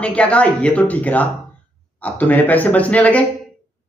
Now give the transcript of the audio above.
ने क्या कहा, ये तो ठीक रहा, अब तो मेरे पैसे बचने लगे।